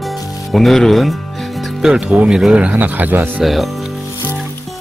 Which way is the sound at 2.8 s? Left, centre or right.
Right.